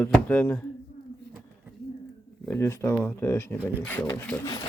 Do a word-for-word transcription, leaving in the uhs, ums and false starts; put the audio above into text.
Ten, ten będzie stała, też nie będzie chciało stać.